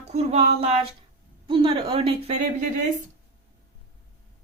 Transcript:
Kurbağalar, bunları örnek verebiliriz.